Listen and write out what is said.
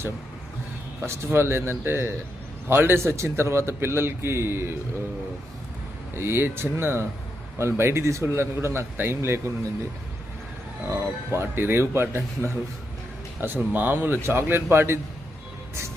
First of all ఏంటంటే, holidays వచ్చిన తర్వాత పిల్లలకి ఏ చిన్న వాళ్ళని బయటికి తీసుకెళ్ళడానికి కూడా నాకు టైం లేకుండా ఉండింది. Party, rave party అంటున్నారు. అసలు మామూలు చాక్లెట్ పార్టీ.